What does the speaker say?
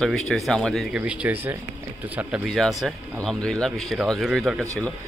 বৃষ্টি হয়েছে, আমাদের এদিকে বৃষ্টি হয়েছে, একটু ছাদটা ভিজা আছে আলহামদুলিল্লাহ। বৃষ্টিটা হওয়া জরুরি দরকার ছিল।